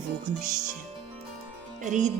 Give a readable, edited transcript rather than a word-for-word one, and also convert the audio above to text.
Вогнище. Рідна.